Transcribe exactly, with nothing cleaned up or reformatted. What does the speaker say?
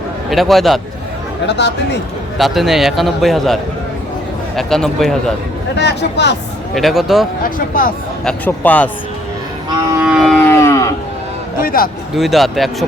এটা কয় দাঁত? এটা দাঁতে নেই। তাতে নেই। একানব্বই হাজার, একানব্বই হাজার। এটা একশো পাঁচ। এটা কত? একশো পাঁচ। একশো পাঁচ। দুই দাঁত। দুই দাঁত, একশো।